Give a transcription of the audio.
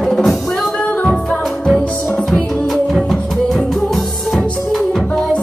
They will build on foundations we lay. They will search the advice.